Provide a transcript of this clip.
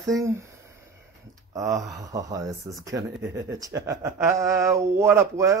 Thing. Oh, this is gonna itch. What up, web?